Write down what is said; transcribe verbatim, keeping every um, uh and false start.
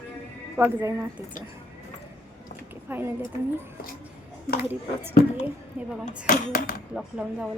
वाघजाई मातेचं. ठीक आहे, फायनली आता मी घरी पोचली आहे. हे बघा, लॉक लावून जावं.